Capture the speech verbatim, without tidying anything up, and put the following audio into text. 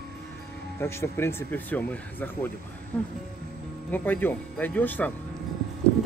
Так что, в принципе, все, мы заходим. Ну, пойдем. Дойдешь сам?